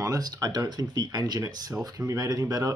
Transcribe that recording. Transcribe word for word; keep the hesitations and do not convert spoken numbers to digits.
Honest, I don't think the engine itself can be made any better.